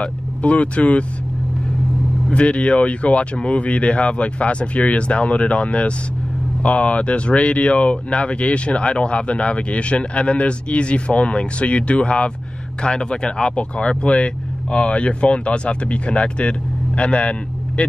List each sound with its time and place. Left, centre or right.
0.0 s speech: left
2.3 s speech: left